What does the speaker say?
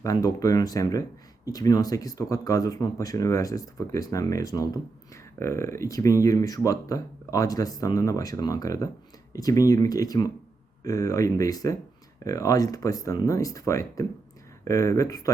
Ben Doktor Yunus Emre. 2018 Tokat Gazi Osman Paşa Üniversitesi Tıp Fakültesinden mezun oldum. 2020 Şubat'ta acil asistanlığına başladım Ankara'da. 2022 Ekim ayında ise acil tıp asistanlığından istifa ettim. Ve TUS.